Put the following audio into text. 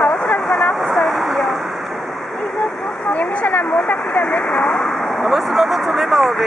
Hause oder übernachtest du hier? Nehme ich dann am Montag wieder mit, ne? Da musst du nur zur Löbauer gehen.